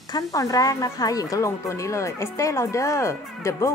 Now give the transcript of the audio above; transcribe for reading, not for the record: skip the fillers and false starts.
ขั้นตอนแรกนะคะ หญิงก็ลงตัวนี้เลย Estee Lauder Double